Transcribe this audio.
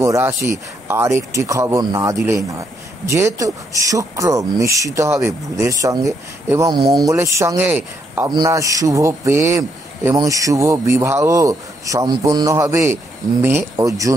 রাশি আর একটি খবর না দিলেই নয়, যেহেতু শুক্র মিশ্রিত হবে বুধের সঙ্গে এবং মঙ্গলের সঙ্গে, আপনার শুভ প্রেম এবং শুভ বিবাহ সম্পূর্ণ হবে মে ও জুন।